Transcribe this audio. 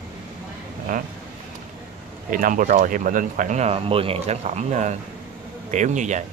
Đó. Thì năm vừa rồi thì mình in khoảng 10.000 sản phẩm kiểu như vậy.